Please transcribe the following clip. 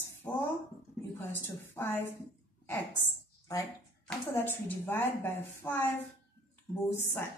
4 equals to 5x, right? After that, we divide by 5 both sides.